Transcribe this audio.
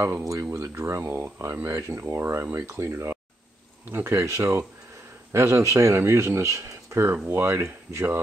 Probably with a Dremmel, I imagine, or I may clean it off. Okay, so as I'm saying, I'm using this pair of wide jaw